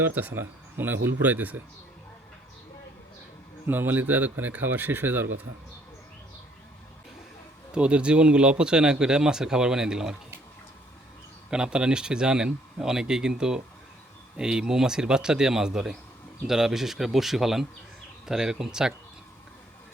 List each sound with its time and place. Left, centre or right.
0.0 s speech: right
3.7 s speech: right
7.7 s speech: centre
11.5 s speech: centre